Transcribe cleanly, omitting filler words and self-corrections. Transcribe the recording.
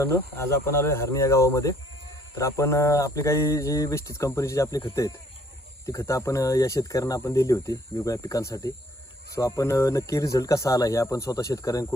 मित्रांनो, आज आपण आलोय हरणी या गावामध्ये. तर आपण आपली काही जी वेस्टीज कंपनीची जी आपली खतं आहेत, ती खतं आपण या शेतकऱ्यांना आपण दिली होती वेगवेगळ्या पिकांसाठी. सो आपण नक्की रिझल्ट कसा आला हे आपण स्वतः शेतकऱ्यांकडून.